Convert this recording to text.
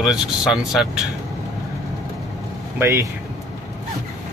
सूरज sunset भाई।